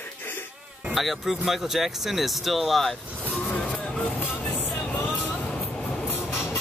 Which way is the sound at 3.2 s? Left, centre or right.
Left.